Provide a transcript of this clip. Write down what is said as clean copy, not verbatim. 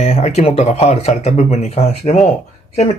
秋元がファールされた部分に関しても、せめ